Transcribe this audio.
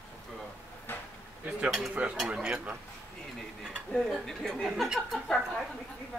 Ist der Ruf erst ruiniert, ne? Nee, nee, nee. Nimm dir Ich vergreife mich lieber.